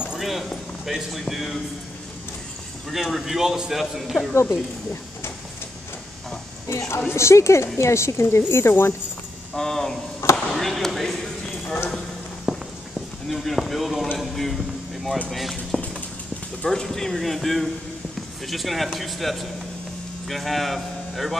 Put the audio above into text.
We're gonna basically review all the steps and do a routine. Yeah. She can do either one. We're gonna do a basic routine first, and then we're gonna build on it and do a more advanced routine. The first routine we're gonna do is just gonna have two steps in it. It's gonna have everybody.